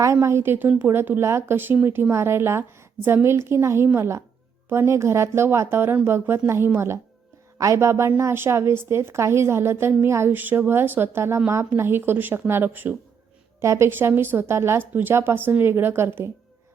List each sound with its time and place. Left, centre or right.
0.0 s a woman's voice: right
13.6 s a woman's voice: right